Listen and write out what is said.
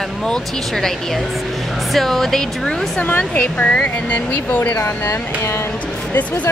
Mole t-shirt ideas. So they drew some on paper and then we voted on them, and this was